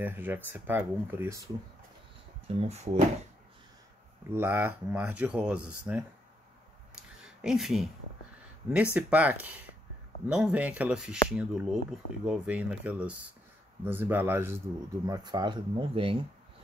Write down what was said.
Já que você pagou um preço que não foi lá um mar de rosas, né? Enfim, nesse pack não vem aquela fichinha do lobo, igual vem nas embalagens do McFarlane, não vem.